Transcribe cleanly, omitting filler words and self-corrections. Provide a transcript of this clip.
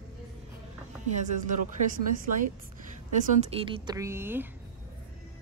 He has his little Christmas lights. This one's 83.